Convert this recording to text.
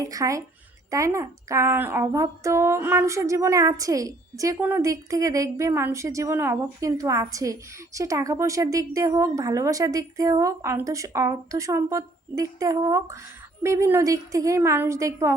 খায়, তাই না? কারণ অভাব তো মানুষের জীবনে আছেই। যে কোনো দিক থেকে দেখবে মানুষের জীবনে অভাব কিন্তু আছেই। সে টাকা পয়সার দিক দিয়ে হোক, ভালোবাসার দিক থেকে হোক, অর্থ সম্পদ দিক থেকে হোক, বিভিন্ন দিক থেকেই মানুষ দেখবে।